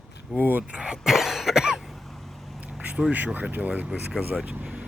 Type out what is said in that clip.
Вот. Что еще хотелось бы сказать?